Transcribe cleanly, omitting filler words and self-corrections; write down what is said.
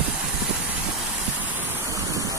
(no speech)